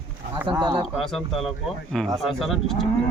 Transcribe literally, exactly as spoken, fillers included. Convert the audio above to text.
Hassan taluk, Hassan district.